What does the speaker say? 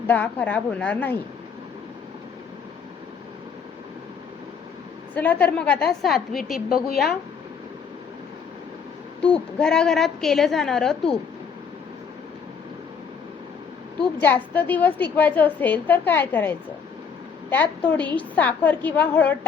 खराब होणार नाही. चला तर मग आता सातवी टीप बघूया. तूप, घराघरात केलं जाणारं तूप. तूप जास्त दिवस टिकवायचं असेल तर काय करायचं? त्यात थोडी साखर किंवा हळद.